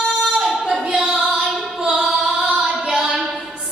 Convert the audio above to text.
Ой, повянь, повянь.